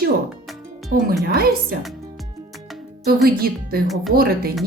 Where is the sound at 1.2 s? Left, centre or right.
Right.